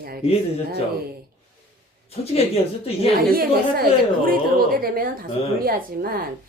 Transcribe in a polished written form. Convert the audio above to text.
알겠습니다. 이해되셨죠? 예. 솔직히 얘기해서 또 이해 안 아, 이해됐어요. 이제 할 거예요. 불이 들어오게 되면 다소 불리하지만.